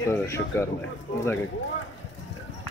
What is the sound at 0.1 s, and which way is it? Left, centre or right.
Speech, centre.